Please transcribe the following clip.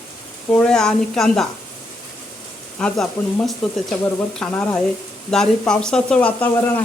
पोळ्या आणि कांदा आज आपण मस्त त्याच्याबरोबर खाणार आहे. दारी पावसाचं वातावरण.